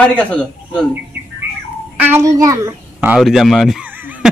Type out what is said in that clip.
ବାହାରିକି ଆସ ଜଲ୍ଦି। ଆହୁରି ଜାମା। ଆହୁରି ଜାମା ଆଣି।